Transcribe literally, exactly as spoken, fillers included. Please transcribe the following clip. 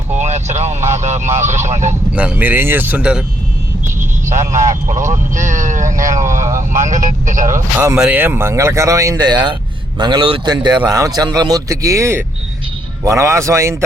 Phone ఎత్తడం నా the- మా అదృష్టం అండి. నాన్న, మీరేం చేస్తుంటారు? సార్, నా కుల వృత్తి నేను మంగళ సార్. ఆ, మరి ఏం మంగళకరం అయిందయ్యా. మంగళవృత్తి అంటే రామచంద్రమూర్తికి వనవాసం అయిన.